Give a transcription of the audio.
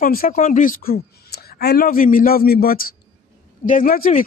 From secondary school. I love him, he love me, but there's nothing we.